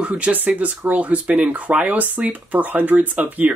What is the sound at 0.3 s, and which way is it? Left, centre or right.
Speech, right.